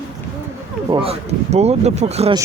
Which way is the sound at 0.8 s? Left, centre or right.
Right.